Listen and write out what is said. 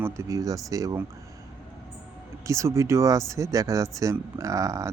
মধ্যে ভিউজ আছে এবং কিছু ভিডিও আছে দেখা যাচ্ছে।